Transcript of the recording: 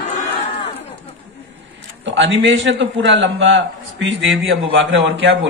तो अनिमेश ने तो पूरा लंबा स्पीच दे दिया बुबागरा, और क्या बोले।